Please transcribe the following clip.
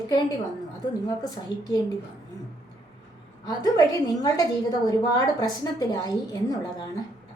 കേൾക്കേണ്ടി വന്നു, അത് നിങ്ങൾക്ക് സഹിക്കേണ്ടി വന്നു. അതുവഴി നിങ്ങളുടെ ജീവിതം ഒരുപാട് പ്രശ്നത്തിലായി എന്നുള്ളതാണ്.